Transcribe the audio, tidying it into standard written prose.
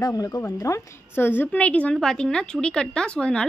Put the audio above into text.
உங்களுக்கு வந்துடும். So zip nighties வந்து பார்த்தீங்கன்னா சுடி கட் தான். ஸோ அதனால்